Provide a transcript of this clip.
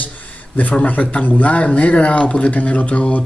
De forma rectangular, negra, o puede tener otro.